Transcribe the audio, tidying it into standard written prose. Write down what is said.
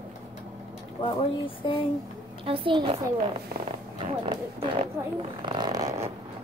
What were you saying? I was saying if they were, what they were playing.